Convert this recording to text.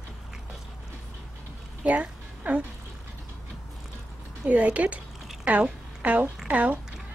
Yeah? Oh. You like it? Ow, ow, ow.